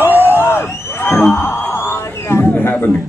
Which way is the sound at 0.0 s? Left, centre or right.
Right.